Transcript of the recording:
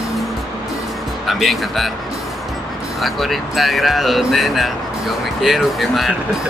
También cantar. A 40 grados, nena, yo me quiero quemar.